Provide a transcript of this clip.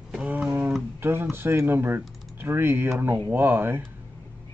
Doesn't say number 3. I don't know why.